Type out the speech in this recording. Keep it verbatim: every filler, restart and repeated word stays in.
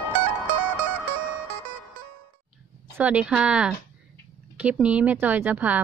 สวัสดีค่ะ คลิปนี้แม่จอยจะพา